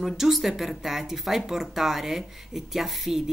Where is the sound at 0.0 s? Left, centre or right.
Centre.